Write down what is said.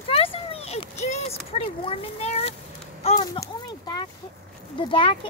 Surprisingly, it is pretty warm in there. The back